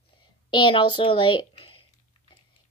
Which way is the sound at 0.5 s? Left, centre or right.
Centre.